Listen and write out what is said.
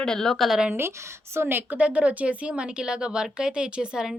Yellow colour అండి. So neck దగ్గర వచ్చేసి మనకి ఇలాగ వర్క్ అయితే ఇచ్చేసారండి.